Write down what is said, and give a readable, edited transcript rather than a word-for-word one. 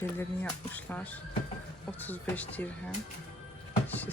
Şeylerini yapmışlar. 35 dirhem.